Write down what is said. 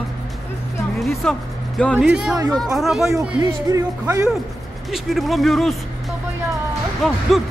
Melisa. Ya Nisa yok, araba yok, hiçbiri yok, kayıp. Hiçbirini bulamıyoruz. Baba ya. Ah dur.